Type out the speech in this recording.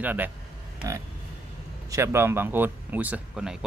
Rất là đẹp. Đấy. Chép đom bằng gold. Ui giời, con này.